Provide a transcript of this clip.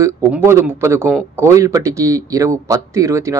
9:30க்கும், கோயில்பட்டிக்கு இரவு 10:24.